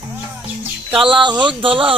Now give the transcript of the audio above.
কালা হোক ধলা।